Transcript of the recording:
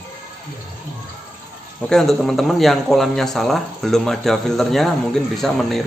Oke, untuk teman-teman yang kolamnya salah, belum ada filternya, mungkin bisa meniru.